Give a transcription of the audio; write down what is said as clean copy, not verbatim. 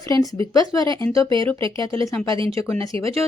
Friends, big boss ద్వారా ఎంతో పేరు ప్రఖ్యాతులు సంపాదించుకున్న శివజ్యోతి.